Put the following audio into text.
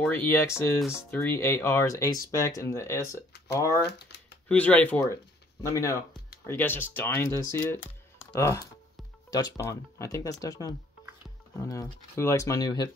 4 EXs, 3 ARs, A-Spect, and the SR. Who's ready for it? Let me know. Are you guys just dying to see it? Ugh. Dutch Bun. I think that's Dutch Bun. I don't know. Who likes my new hip